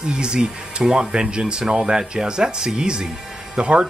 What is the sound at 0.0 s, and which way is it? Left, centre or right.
Speech, right.